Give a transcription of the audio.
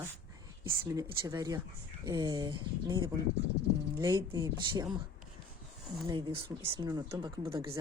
İsmini Echeveria neydi bunun? Lady bir şey ama neydi ismini unuttum. Bakın bu da güzel.